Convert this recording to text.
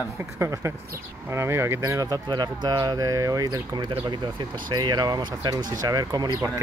Bueno amigos, aquí tenéis los datos de la ruta de hoy del comunitario Paquito 206 y ahora vamos a hacer un sin saber cómo ni por qué.